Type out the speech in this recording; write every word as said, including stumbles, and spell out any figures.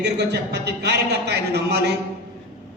దగ్గరికి వచ్చే ప్రతి కార్యకర్త ఆయన నమ్మాలి.